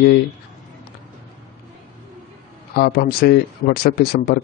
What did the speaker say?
आप हमसे व्हाट्सएप पे संपर्क।